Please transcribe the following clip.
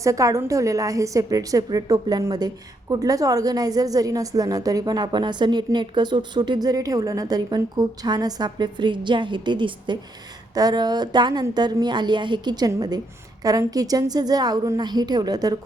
असं काढून ठेवलेलं आहे सेपरेट सेपरेट टोपल्यांमध्ये. कुठलंच ऑर्गनायझर जरी नसलं ना तरी पण आपण असं नीटनेटकं सुटसुटीत जरी ठेवलं ना तरी पण खूप छान असं आपले फ्रीज जे आहे ते दिसते. तर त्यानंतर मी आली आहे किचनमध्ये, कारण किचनचं जर आवरून नाही ठेवलं तर.